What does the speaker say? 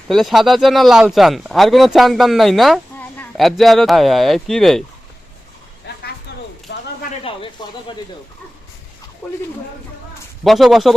তাহলে সাদা চান আর লাল চান, আর কোনো চান টান নাই না? এর যে আরো হায় হায়, কি রে, বসো বসো।